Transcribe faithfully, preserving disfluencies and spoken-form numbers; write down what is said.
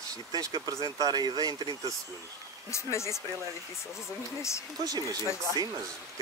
E tens que apresentar a ideia em trinta segundos. Mas isso para ele é difícil resumir. Pois imagino que sim, mas.